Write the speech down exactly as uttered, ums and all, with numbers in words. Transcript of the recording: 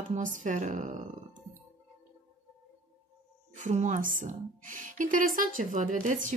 Atmosferă frumoasă. Interesant ce văd, vedeți? Și